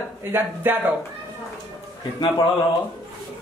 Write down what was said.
यादव। कितना पढ़ल हो?